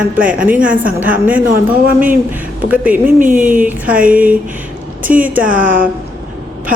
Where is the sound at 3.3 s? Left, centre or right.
Right.